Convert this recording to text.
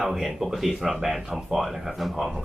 เราเห็นปกติสำหรับแบรนด์ Tom Ford นะครับน้ำหอมของ